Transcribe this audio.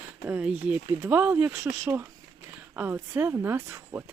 Є підвал, якщо що. А оце в нас вход.